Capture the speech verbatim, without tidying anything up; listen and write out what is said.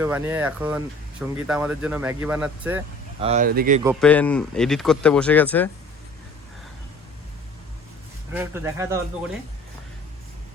বানিয়ে এখন সঙ্গীতা আমাদের জন্য ম্যাগি বানাচ্ছে, আর এদিকে গোপেন এডিট করতে বসে গেছে। একটু দেখা দাও অল্প করে।